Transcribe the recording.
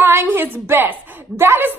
Trying his best. That is